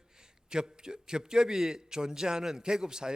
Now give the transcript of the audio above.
겹겹이 존재하는 계급 사회.